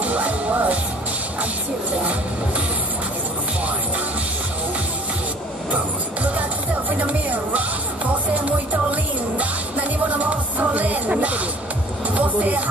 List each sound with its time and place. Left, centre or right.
0.0 s music: right
7.0 s music: right